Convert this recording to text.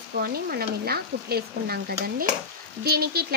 మనం ఇలా కుట్లేసుకున్నాం కదండి. దీనికి ఇట్లా.